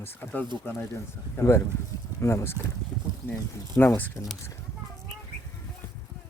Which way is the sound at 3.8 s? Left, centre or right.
Left.